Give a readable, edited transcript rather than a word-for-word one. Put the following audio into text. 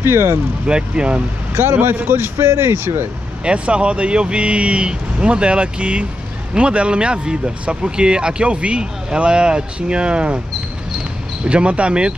Piano. Black Piano. Cara, mas ficou diferente, velho. Essa roda aí eu vi uma dela aqui, uma dela na minha vida. Só porque aqui eu vi, ela tinha o diamantamento.